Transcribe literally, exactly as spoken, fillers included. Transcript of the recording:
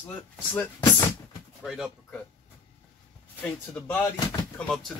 Slip, slip, right uppercut. Feint to the body, come up to the